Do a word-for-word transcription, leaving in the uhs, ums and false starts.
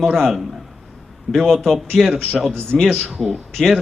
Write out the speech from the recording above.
Moralne. Było to pierwsze od zmierzchu.